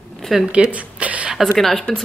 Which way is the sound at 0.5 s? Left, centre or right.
Right.